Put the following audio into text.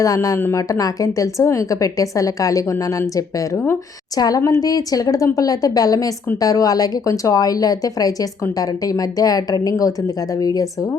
అన్నాను అనమాట. నాకేం తెలుసు, ఇంకా పెట్టేసాలే ఖాళీగా ఉన్నానని చెప్పారు. చాలామంది చిలకడ దుంపలు అయితే బెల్లం వేసుకుంటారు, అలాగే కొంచెం ఆయిల్లో అయితే ఫ్రై చేసుకుంటారంటే ఈ మధ్య ట్రెండింగ్ అవుతుంది కదా వీడియోస్.